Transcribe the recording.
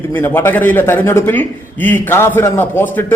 പിന്നെ വടകരയിലെ തെരഞ്ഞെടുപ്പിൽ ഈ കാഫിർ എന്ന പോസ്റ്റിട്ട്.